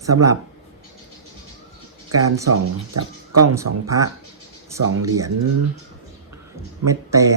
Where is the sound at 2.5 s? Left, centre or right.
Right.